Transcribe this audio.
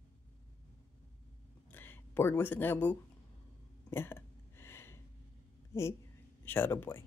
Bored with it now, Boo? Yeah. Hey, Shadow Boy.